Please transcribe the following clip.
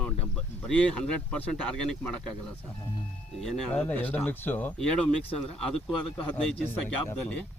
ಬರೀ 100% ಆರ್ಗ್ಯಾನಿಕ್ ಮಾಡೋಕ್ಕಾಗಲ್ಲ ಸರ್, ಏನೇ ಆದ್ರೂ ಅಲ್ಲ, ಎರಡು ಕಷ್ಟ. ಮಿಕ್ಸು. ಎರಡು ಮಿಕ್ಸ್ ಅಂದ್ರೆ ಅದಕ್ಕೂ ಅದಕ್ಕೂ 15 ದಿವಸ ಗ್ಯಾಪ್ದಲ್ಲಿ.